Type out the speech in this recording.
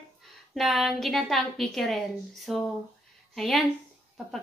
Ng ginataang pickerel. So, ayan.